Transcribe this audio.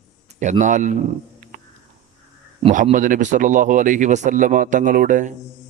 എന്നാൽ മുഹമ്മദ് നബി സല്ലല്ലാഹു അലൈഹി വസല്ലമ തങ്ങളുടെ